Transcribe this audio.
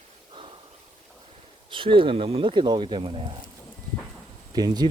수액은 너무 늦게 나오기 때문에 변질.